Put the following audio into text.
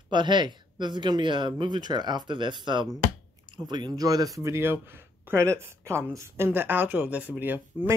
But hey, this is going to be a movie trailer after this. Hopefully you enjoy this video. Credits, comments, in the outro of this video.